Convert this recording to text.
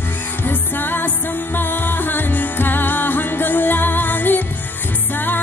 Sasamahan ka hanggang langit. Sa